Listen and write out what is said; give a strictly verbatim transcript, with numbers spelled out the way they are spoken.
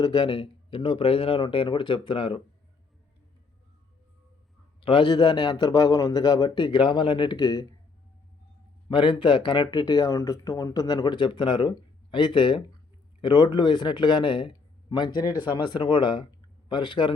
కానీ ఎన్నో ప్రయోజనాలు ఉంటాయని కూడా చెప్తున్నారు. రాజధాని అంతర్భాగంలో ఉంది కాబట్టి గ్రామాలన్నిటికీ మరింత కనెక్టివిటీగా ఉంటు ఉంటుందని కూడా చెప్తున్నారు. అయితే రోడ్లు వేసినట్లుగానే మంచినీటి సమస్యను కూడా పరిష్కారం.